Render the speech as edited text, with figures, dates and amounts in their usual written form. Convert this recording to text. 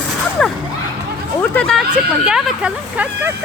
Allah. Ortadan çıkma. Gel bakalım. Kaç kaç.